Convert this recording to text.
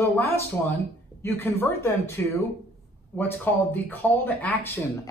The last one, you convert them to what's called the call to action.